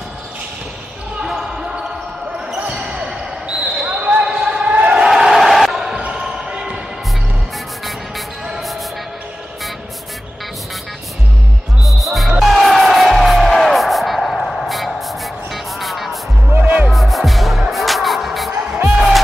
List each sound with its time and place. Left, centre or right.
1.2 s basketball bounce: centre
5.0 s crowd: centre
6.2 s basketball bounce: centre
8.5 s music: centre
11.8 s music: centre
13.6 s a sound: centre
16.4 s music: right
16.8 s music: centre